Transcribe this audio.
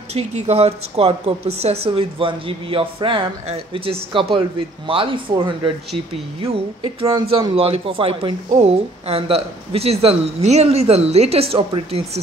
3 GHz quad-core processor with 1 GB of RAM, which is coupled with Mali 400 GPU. It runs on Lollipop 5.0, and which is the nearly the latest operating system.